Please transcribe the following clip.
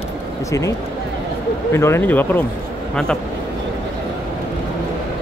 Di sini Windowland ini juga perum. Mantap.